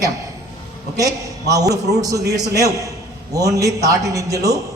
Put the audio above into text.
Okay, మా ఊరు fruits గీట్స్ లేవు, ఓన్లీ తాటి గింజలు.